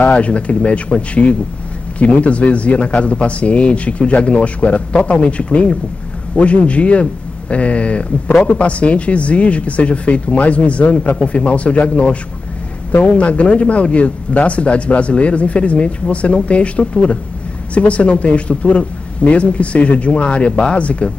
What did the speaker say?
Naquele médico antigo, que muitas vezes ia na casa do paciente, que o diagnóstico era totalmente clínico, hoje em dia o próprio paciente exige que seja feito mais um exame para confirmar o seu diagnóstico. Então, na grande maioria das cidades brasileiras, infelizmente, você não tem a estrutura. Se você não tem a estrutura, mesmo que seja de uma área básica,